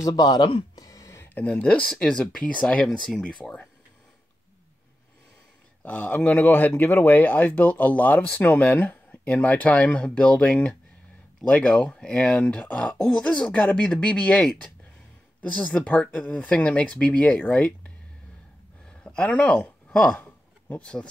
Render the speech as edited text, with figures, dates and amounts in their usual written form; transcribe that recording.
The bottom. And then this is a piece I haven't seen before. I'm going to go ahead and give it away. I've built a lot of snowmen in my time building Lego. And, oh, this has got to be the BB-8. This is the part, the thing that makes BB-8, right? I don't know. Huh. Oops, that's